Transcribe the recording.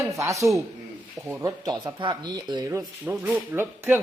ฝาสูบ โอ้โห รถจอดสภาพนี้ เอ่ยรถเครื่อง